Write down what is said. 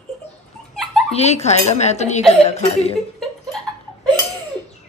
यही खाएगा, मैं तो नहीं ये गंदा खा रही हूँ।